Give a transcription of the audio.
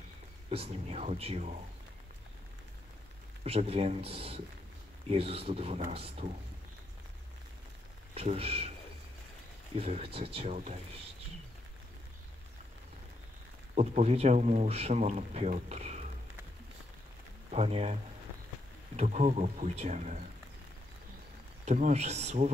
z nim nie chodziło. Rzekł więc Jezus do 12: Czyż i wy chcecie odejść? Odpowiedział mu Szymon Piotr: Panie, do kogo pójdziemy? Ty masz słowa